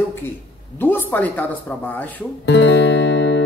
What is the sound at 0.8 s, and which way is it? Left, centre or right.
Speech, centre.